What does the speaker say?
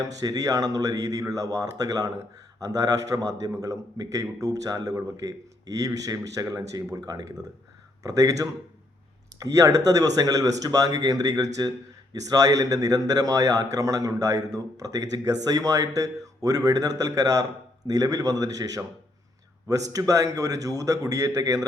ശരിയാണെന്നുള്ള രീതിയിലുള്ള വാർത്തകളാണ് അന്താരാഷ്ട്ര മാധ്യമങ്ങളും മിക്ക യൂട്യൂബ് ചാനലുകളുമൊക്കെ ഈ വിഷയം വിശകലനം ചെയ്യുമ്പോൾ കാണിക്കുന്നത്. പ്രത്യേകിച്ചും ഈ അടുത്ത ദിവസങ്ങളിൽ വെസ്റ്റ് ബാങ്ക് കേന്ദ്രീകരിച്ച് ഇസ്രായേലിന്റെ നിരന്തരമായ ആക്രമണങ്ങളുണ്ടായിരുന്നു. പ്രത്യേകിച്ച് ഗസയുമായിട്ട് ഒരു വെടിനിർത്തൽ കരാർ നിലവിൽ വന്നതിന് ശേഷം വെസ്റ്റ് ബാങ്ക് ഒരു ജൂത കുടിയേറ്റ കേന്ദ്രം.